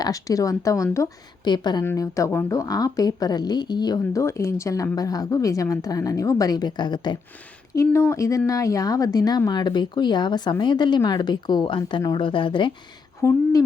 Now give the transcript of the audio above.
ಅಷ್ಟಿರುವಂಥ ಒಂದು ಪೇಪರನ್ನು ನೀವು ತಗೊಂಡು ಆ ಪೇಪರಲ್ಲಿ ಈ ಒಂದು ಏಂಜಲ್ ನಂಬರ್ ಹಾಗೂ ಬೀಜಮಂತ್ರನ ನೀವು ಬರೀಬೇಕಾಗುತ್ತೆ. ಇನ್ನು ಇದನ್ನು ಯಾವ ದಿನ ಮಾಡಬೇಕು, ಯಾವ ಸಮಯದಲ್ಲಿ ಮಾಡಬೇಕು ಅಂತ ನೋಡೋದಾದರೆ, ಹುಣ್ಣಿಮೆ.